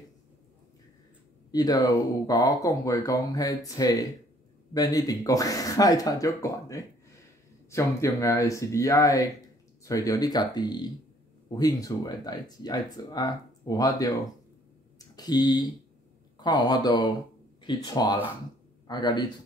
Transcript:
伊就有共我讲过，讲彼册免一定讲爱读足悬的，上重要的是你爱揣著你家己有兴趣的代志爱做啊，有法度去看有法度去带人，啊，共你。